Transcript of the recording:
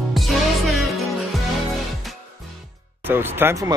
So it's time for my